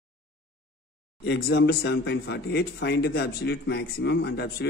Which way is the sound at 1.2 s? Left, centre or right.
Left.